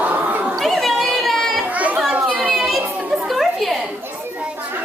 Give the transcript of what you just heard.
Hey, really, this little cutie, it's the scorpion.